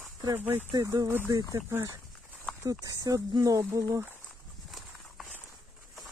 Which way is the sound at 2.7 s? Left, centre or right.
Right.